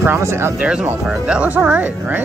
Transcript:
Promise it. Oh, there's a Moltres. That looks all right, right?